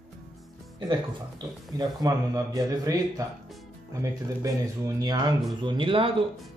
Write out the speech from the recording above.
Ed ecco fatto. Mi raccomando, non abbiate fretta, la mettete bene su ogni angolo, su ogni lato.